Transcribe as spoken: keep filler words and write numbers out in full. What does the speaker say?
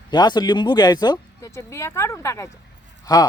हे असं लिंबू घ्यायचं. त्याच्या बिया काढून टाकायच्या. हा.